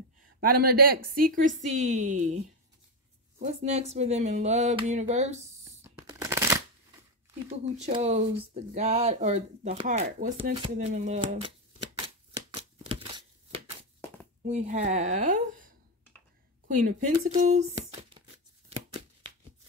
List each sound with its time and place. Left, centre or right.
0.4 s speech: right
5.8 s shuffling cards: centre
7.4 s speech: right
12.4 s a sound: centre
14.4 s speech: right
18.7 s a sound: centre